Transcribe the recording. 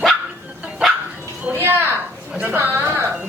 보리야, 하지 마.